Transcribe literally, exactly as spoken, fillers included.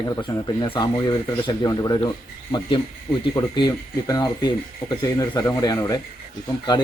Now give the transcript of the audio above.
ഭയങ്കര പ്രശ്നമാണ്. പിന്നെ സാമൂഹിക വിരുദ്ധരുടെ ശല്യമുണ്ട്. ഇവിടെ ഒരു മദ്യം ഊറ്റി കൊടുക്കുകയും വിൽപ്പന നടത്തുകയും ഒക്കെ ചെയ്യുന്ന ഒരു സ്ഥലവും കൂടെയാണ് ഇവിടെ. ഇപ്പം കട.